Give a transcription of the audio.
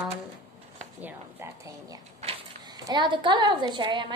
You know, that thing, yeah. And now the color of the cherry, I'm